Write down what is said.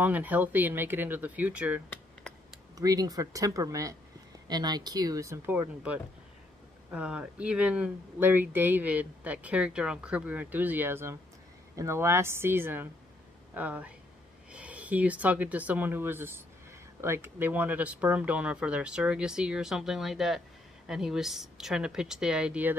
And healthy and make it into the future, breeding for temperament and IQ is important. But even Larry David, that character on Curb Your Enthusiasm, in the last season, he was talking to someone who was like, they wanted a sperm donor for their surrogacy or something like that, and he was trying to pitch the idea.